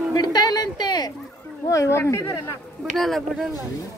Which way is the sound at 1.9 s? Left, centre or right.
Left.